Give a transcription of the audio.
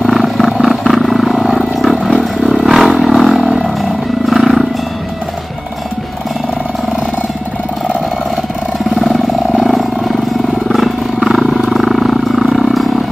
(no speech)